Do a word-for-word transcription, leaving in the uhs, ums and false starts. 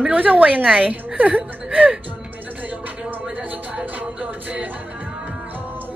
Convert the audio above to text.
ไม่รู้จะอวยยังไง